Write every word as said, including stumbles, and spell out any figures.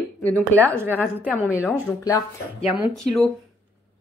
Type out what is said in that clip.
Et donc là, je vais rajouter à mon mélange. Donc là, il y a mon kilo.